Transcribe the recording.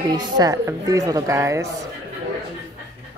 The set of these little guys.